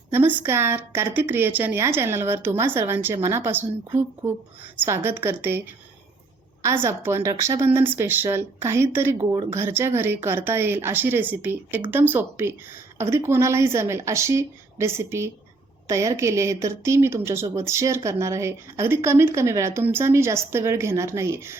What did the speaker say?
नमस्कार, कार्तिक क्रिएशन या चॅनलवर तुम्हा सर्वांचे मनापासून खूप खूप स्वागत करते. आज आपण रक्षाबंधन स्पेशल काहीतरी गोड घरच्या घरी करता येईल अशी रेसिपी, एकदम सोपी, अगदी कोणालाही जमेल अशी रेसिपी तयार केली आहे, तर ती मी तुमच्यासोबत शेअर करणार आहे. अगदी कमीत कमी वेळात, तुमचा मी जास्त वेळ घेणार नाही.